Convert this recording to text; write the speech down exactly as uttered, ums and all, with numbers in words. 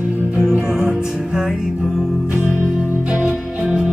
Little tiny boat.